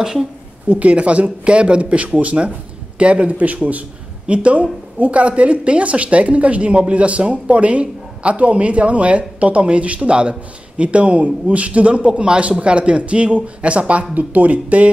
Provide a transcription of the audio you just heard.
O quê, né? Fazendo quebra de pescoço, né? Quebra de pescoço. Então, o karatê ele tem essas técnicas de imobilização, porém, atualmente ela não é totalmente estudada. Então, estudando um pouco mais sobre o karatê antigo, essa parte do torite,